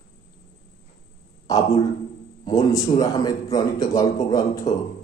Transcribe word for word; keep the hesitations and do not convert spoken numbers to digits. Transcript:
আবুল মনসুর আহমেদ প্রণীত গল্পগ্রন্থ।